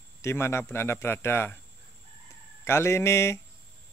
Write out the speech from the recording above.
Dimanapun Anda berada. Kali ini